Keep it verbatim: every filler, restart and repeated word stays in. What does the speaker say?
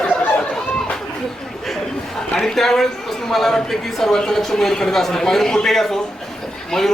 आणि त्यावेळेसपासून मला वाटतं की सर्वांचं लक्ष मयूरकडेच असतं. मयूर कुठेही असो, मयूर.